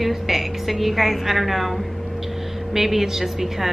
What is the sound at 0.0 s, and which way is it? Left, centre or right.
A woman's voice, centre.